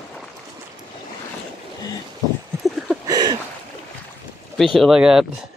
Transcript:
Fish on agad.